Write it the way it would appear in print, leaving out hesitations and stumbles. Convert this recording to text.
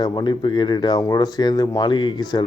மன்னிப்பு கேட்டுட்டு அவங்களோட சேர்ந்து மாளிகைக்கு செல்றான்.